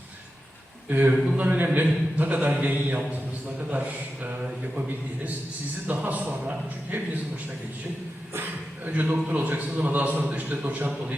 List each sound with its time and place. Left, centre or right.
0.9 s a man's voice: right
8.8 s a man's voice: right